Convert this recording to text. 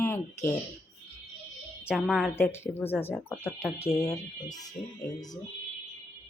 ঘের জামা, আর দেখলে বোঝা যায় কতটা ঘের হয়েছে। এই যে।